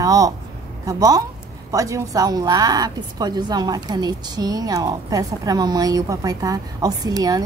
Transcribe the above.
Ó, tá bom? Pode usar um lápis, pode usar uma canetinha, ó. Peça pra mamãe e o papai tá auxiliando.